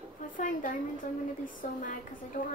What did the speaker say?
If I find diamonds, I'm gonna be so mad because I don't